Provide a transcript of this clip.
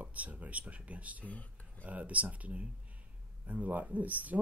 Got a very special guest here this afternoon. And we're like, it's